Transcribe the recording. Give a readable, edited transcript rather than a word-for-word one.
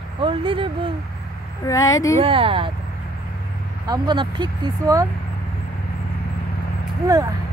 A little bit Red. Red. I'm gonna pick this one.